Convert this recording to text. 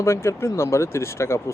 ব্যাংকের পিন নাম্বারে 30 টাকা।